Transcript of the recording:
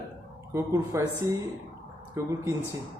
কুকুর পাইছি, কুকুর কিনছি।